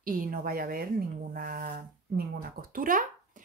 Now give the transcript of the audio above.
Y no vaya a haber ninguna costura.